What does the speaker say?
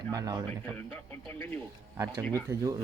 บ้านเราเลยนะครับ ก็ปนๆกันอยู่ อัดจากวิทยุ